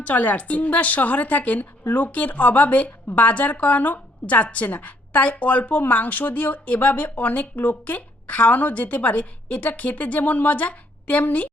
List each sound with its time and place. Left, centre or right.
0.0 s speech: left